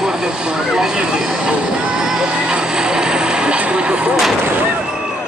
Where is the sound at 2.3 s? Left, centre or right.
Right.